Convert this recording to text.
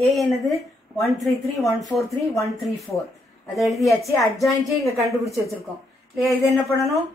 ஏ என்னது? 1 3 3 1 4 3 1 3 4. அதை எழுதியாச்சு. அட்ஜாயிண்ட்டையும் இங்கே கண்டுபிடிச்சி வச்சிருக்கோம் இல்லையா? இது என்ன பண்ணணும்?